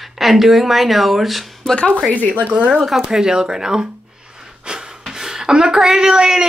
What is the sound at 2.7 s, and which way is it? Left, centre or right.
Speech, centre.